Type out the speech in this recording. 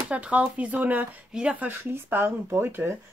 Da drauf, wie so eine wieder verschließbaren Beutel.